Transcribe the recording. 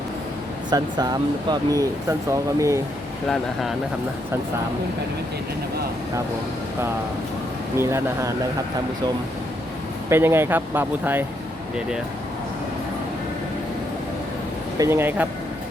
ชั้น 3ก็มีชั้น 2ก็มีร้านอาหารนะครับนะชั้น 3 ครับผมก็ มีร้านอาหารนะครับท่านผู้ชม เป็นยังไงครับบาบูไทย เดี๋ยวเดี๋ยว เป็นยังไงครับ?